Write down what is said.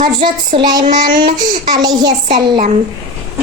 হযরত সুলাইমান আলাইহিসসালাম।